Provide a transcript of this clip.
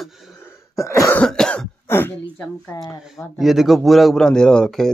ये देखो पूरा पूरा अंधेरा हो रखा है।